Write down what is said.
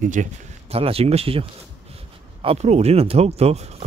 이제 달라진 것이죠. 앞으로 우리는 더욱더.